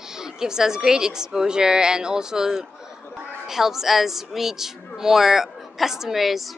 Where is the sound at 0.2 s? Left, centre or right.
Centre.